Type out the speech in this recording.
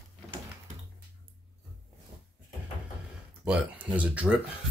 But there's a drip.